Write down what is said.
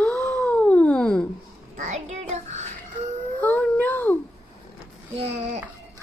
No. Oh no. Yeah.